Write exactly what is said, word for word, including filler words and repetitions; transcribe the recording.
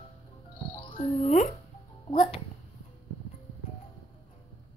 Mm? What?